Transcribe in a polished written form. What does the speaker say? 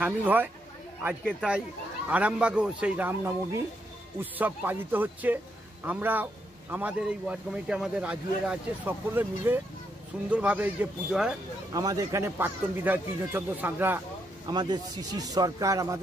সামিল হয়। আজকে তাই আরামবাগেও সেই রামনবমী উৎসব পালিত হচ্ছে। আমরা আমাদের এই ওয়ার্ড কমিটি, আমাদের রাজুয়েরা আছে, সকলে মিলে সুন্দরভাবে এই যে পুজো হয়। আমাদের এখানে প্রাক্তন বিধায়ক কৃষ্ণচন্দ্র সাঁতরা, আমাদের শিশির সরকার, আমাদের।